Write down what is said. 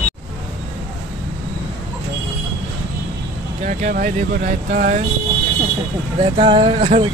क्या क्या भाई देखो, रायता है, रायता है और।